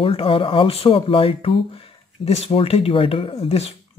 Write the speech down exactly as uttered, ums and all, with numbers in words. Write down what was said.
Volt are also applied to this voltage divider, this.